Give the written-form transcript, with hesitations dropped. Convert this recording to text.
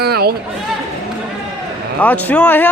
아, 주영아 해야.